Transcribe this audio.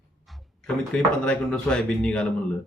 कमीत कमी 15 quintal soybean निघालं म्हणलं.